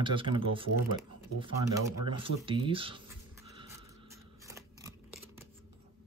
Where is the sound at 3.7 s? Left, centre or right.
Centre.